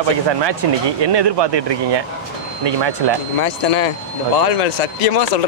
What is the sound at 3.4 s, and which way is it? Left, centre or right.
Speech, left.